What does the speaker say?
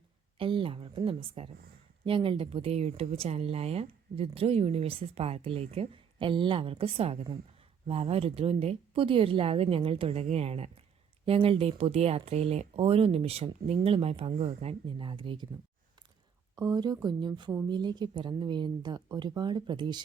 എല്ലാവർക്കും നമസ്കാരം. ഞങ്ങളുടെ പുതിയ യൂട്യൂബ് ചാനലായ രുദ്രു യൂണിവേഴ്സൽ പാർക്കിലേക്ക് എല്ലാവർക്കും സ്വാഗതം. വാവ രുദ്രുവിന്റെ പുതിയൊരു ലാഗ് ഞങ്ങൾ തുടങ്ങുകയാണ്. ഞങ്ങളുടെ പുതിയ യാത്രയിലെ ഓരോ നിമിഷം നിങ്ങളുമായി പങ്കുവെക്കാൻ ഞാൻ ആഗ്രഹിക്കുന്നു. ഓരോ കുഞ്ഞും ഭൂമിയിലേക്ക് പിറന്നു വീഴുന്നത് ഒരുപാട് പ്രതീക്ഷ.